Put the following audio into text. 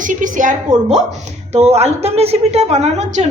Recipe share করব। তো আলুর দম রেসিপিটা বানানোর জন্য।